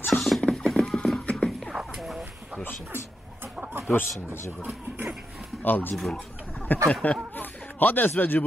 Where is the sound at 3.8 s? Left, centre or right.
Left.